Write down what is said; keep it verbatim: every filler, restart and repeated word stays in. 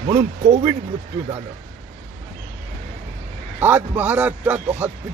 म्हणून कोविड मृत्यू झालं. आज महाराष्ट्रात हॉस्पिटल.